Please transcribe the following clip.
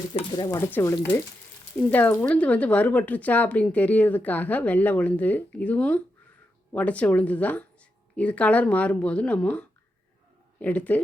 எடுத்துருக்கிற உடச்ச உளுந்து. இந்த உளுந்து வந்து வறுபட்டுருச்சா அப்படின்னு தெரியறதுக்காக வெள்ளை உளுந்து, இதுவும் உடச்ச உளுந்து தான். இது கலர் மாறும்போது நம்ம எடுத்து.